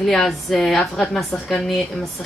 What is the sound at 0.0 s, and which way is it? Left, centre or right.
A woman's voice, centre.